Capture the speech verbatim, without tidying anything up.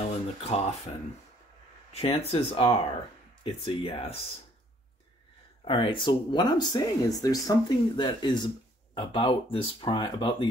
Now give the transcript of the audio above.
In the coffin? Chances are it's a yes. All right, so what I'm saying is there's something that is about this prime, about the